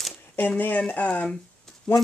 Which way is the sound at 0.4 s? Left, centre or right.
Left.